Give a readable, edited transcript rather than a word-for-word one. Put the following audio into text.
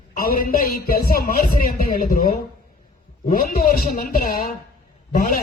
ಅವರಿಂದ ಈ ಕೆಲಸ ಮಾಡಿಸ್ರಿ ಅಂತ ಹೇಳಿದ್ರು. ಒಂದು ವರ್ಷ ನಂತರ ಬಹಳ.